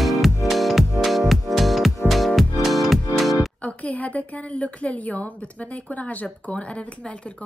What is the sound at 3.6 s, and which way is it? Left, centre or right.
A woman's voice, left.